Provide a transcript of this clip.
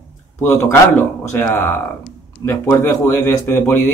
Pudo tocarlo. O sea, después de este de Poly.